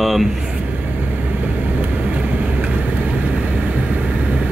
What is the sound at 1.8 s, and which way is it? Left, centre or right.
Vehicle, right.